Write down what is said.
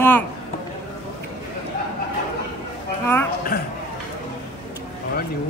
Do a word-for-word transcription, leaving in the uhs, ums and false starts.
啊！啊！牛。